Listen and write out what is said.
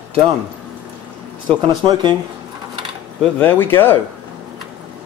Done. Still kind of smoking, but there we go.